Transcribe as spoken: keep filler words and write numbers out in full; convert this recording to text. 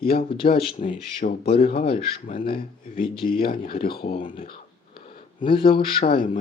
Я вдячний, що вберігаєш мене від діянь гріховних. Не залишай.